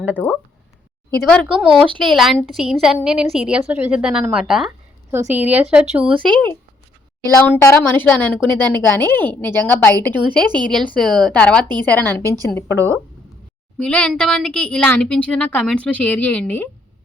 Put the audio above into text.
ఉండదు. ఇదివరకు మోస్ట్లీ ఇలాంటి సీన్స్ అన్నీ నేను సీరియల్స్లో చూసేదాన్ని అనమాట. సో సీరియల్స్లో చూసి ఇలా ఉంటారా మనుషులు అని అనుకునేదాన్ని, కానీ నిజంగా బయట చూసే సీరియల్స్ తర్వాత తీసారని అనిపించింది ఇప్పుడు. మీలో ఎంతమందికి ఇలా అనిపించింది నాకు కమెంట్స్లో షేర్ చేయండి.